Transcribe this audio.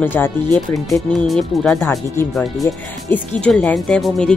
मिल जाती है। ये प्रिंटेड नहीं है, ये पूरा धागे की एम्ब्रॉयडरी है। इसकी जो लेंथ है वो मेरी।